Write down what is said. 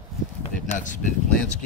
They've not submitted landscape.